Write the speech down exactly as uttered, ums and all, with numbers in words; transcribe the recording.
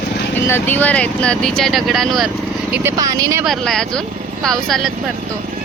नदीवर आहेत, नदीच्या दगडांवर. इथे पाणी नाही भरलाय अजून, पावसाळ्यात भरतो.